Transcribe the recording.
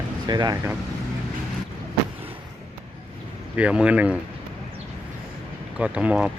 ใช้ได้ครับ เดี่ยวมือหนึ่งกทม.